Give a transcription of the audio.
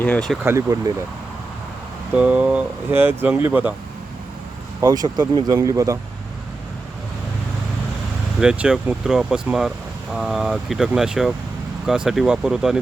हे असे खाली पडलेले आहेत. तर हे आहे जंगली बदाम, पाहू शकता तुम्ही जंगली बदाम. रेचक, मूत्र, अपस्मार, कीटकनाशकासाठी वापर होतो आणि.